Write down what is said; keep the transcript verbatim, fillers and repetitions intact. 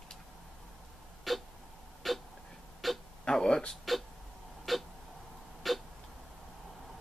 That works.